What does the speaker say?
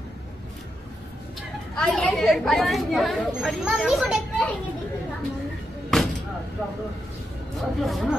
Mummy को देखते रहेंगे, देखिएगा।